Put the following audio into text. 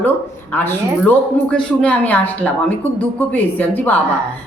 আর লোক মুখে শুনে আমি আসলাম, আমি খুব দুঃখ পেয়েছি। আমি বাবা।